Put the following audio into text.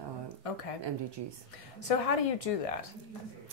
MDGs. So how do you do that?